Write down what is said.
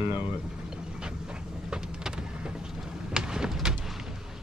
Know it.